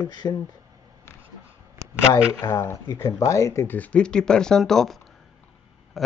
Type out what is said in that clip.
Buy, you can buy it. It is 50% off.